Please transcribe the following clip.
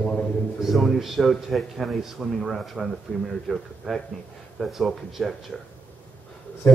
Want to get into. So when you show Ted Kennedy swimming around trying to free Mary Jo Kopechne, that's all conjecture. Say